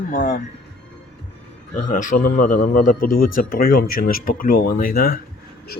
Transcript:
Ага, що нам треба? Нам треба подивитися пройом, чи не шпакльований, да? Щоб